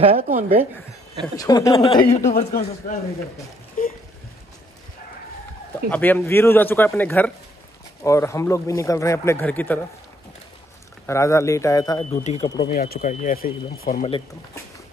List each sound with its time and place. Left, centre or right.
0.2 s speech: right
1.3 s speech: centre
2.2 s a man's voice: left
3.8 s a sound: left
5.9 s speech: centre
11.1 s a man's voice: centre; by 14.1 s left